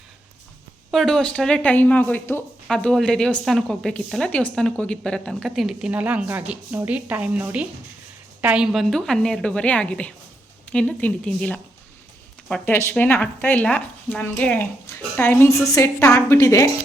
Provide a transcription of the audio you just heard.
ಹೊರಡುವಷ್ಟರಲ್ಲೇ time ಆಗೋಯ್ತು. ಅದು ಅಲ್ಲದೆ ದೇವಸ್ಥಾನಕ್ಕೆ ಹೋಗ್ಬೇಕಿತ್ತಲ್ಲ, ದೇವಸ್ಥಾನಕ್ಕೆ ಹೋಗಿದ್ದು ಬರೋ ತನಕ ತಿಂಡಿ ತಿನ್ನಲ್ಲ. ಹಂಗಾಗಿ ನೋಡಿ ಟೈಮ್ ನೋಡಿ, ಟೈಮ್ ಬಂದು 12:30 ಆಗಿದೆ. ಇನ್ನೂ ತಿಂಡಿ ತಿಂದಿಲ್ಲ. ಹೊಟ್ಟೆ ಹಶ್ವೇನು ಆಗ್ತಾಯಿಲ್ಲ ನನಗೆ. ಟೈಮಿಂಗ್ಸು ಸೆಟ್ ಆಗಿಬಿಟ್ಟಿದೆ.